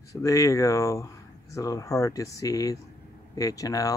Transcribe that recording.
So there you go. It's a little hard to see H&L.